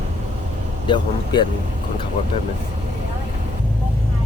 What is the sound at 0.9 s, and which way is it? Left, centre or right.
Speech, centre.